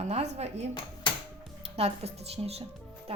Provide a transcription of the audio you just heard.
Назва і надпис точніше.